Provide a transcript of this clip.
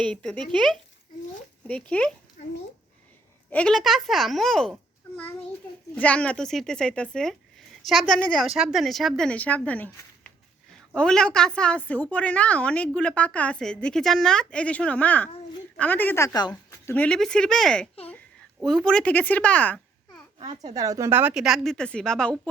এই তো দেখি দেখি, এগুলো কাঁচা মো। জান্নাত তো ছিঁড়তে চাইতেছে। সাবধানে যাও, সাবধানে সাবধানে সাবধানে। ওগুলোও কাঁচা আছে, উপরে না অনেকগুলো পাকা আছে। দেখি জান্নাত, এই যে শোনো মা, আমার দিকে তাকাও। তুমি লেবি ছিড়বে? ওই উপরে থেকে ছিড়বা? আচ্ছা দাঁড়াও, তোমার বাবাকে ডাক দিতেছি। বাবা উপর।